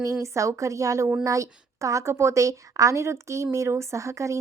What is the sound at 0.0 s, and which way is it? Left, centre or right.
A woman's voice, right.